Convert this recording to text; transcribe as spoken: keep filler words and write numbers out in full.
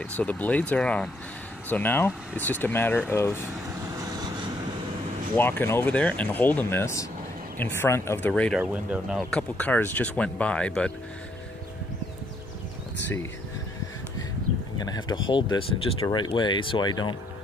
So the blades are on. So now it's just a matter of walking over there and holding this in front of the radar window. Now a couple cars just went by, but let's see. I'm gonna have to hold this in just the right way so I don't